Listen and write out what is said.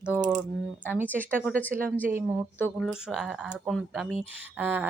তো আমি চেষ্টা করেছিলাম যে এই মুহূর্তগুলো আর কোনো আমি।